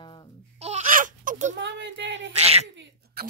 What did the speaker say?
The mama and daddy hated it.